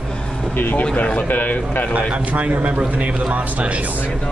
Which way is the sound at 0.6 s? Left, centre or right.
Left.